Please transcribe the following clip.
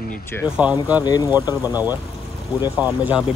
नीचे। पूरे फार्म का रेन वाटर बना हुआ है पूरे फार्म में, जहाँ पे।